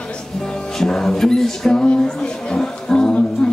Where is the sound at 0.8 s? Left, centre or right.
Centre.